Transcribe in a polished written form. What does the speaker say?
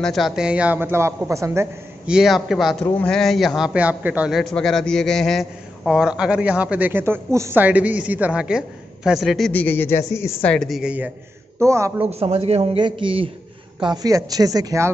चाहते हैं या मतलब आपको पसंद है। ये आपके बाथरूम है, यहाँ पे आपके टॉयलेट्स वगैरह दिए गए हैं। और अगर यहाँ पे देखें तो उस साइड भी इसी तरह के फैसिलिटी दी गई है जैसी इस साइड दी गई है। तो आप लोग समझ गए होंगे कि काफ़ी अच्छे से ख्याल।